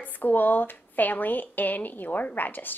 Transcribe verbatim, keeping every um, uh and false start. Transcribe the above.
School family in your registry.